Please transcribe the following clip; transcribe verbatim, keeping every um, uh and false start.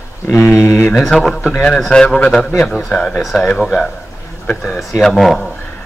Y en esa oportunidad, en esa época también, o sea, en esa época pertenecíamos.